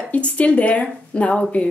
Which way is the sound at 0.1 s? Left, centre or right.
Left.